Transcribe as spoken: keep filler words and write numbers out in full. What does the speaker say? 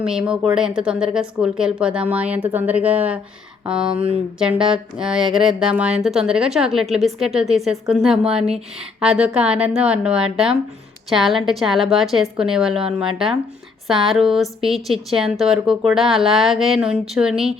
మేము కూడా ఎంత తొందరగా స్కూల్కి వెళ్ళిపోదామా, ఎంత తొందరగా జెండా ఎగరేద్దామా, ఎంత తొందరగా చాక్లెట్లు బిస్కెట్లు తీసేసుకుందామా అని అదొక ఆనందం అన్నమాట. చాలా అంటే చాలా బాగా చేసుకునేవాళ్ళం అనమాట. సారు స్పీచ్ ఇచ్చేంత వరకు కూడా అలాగే నుంచుని.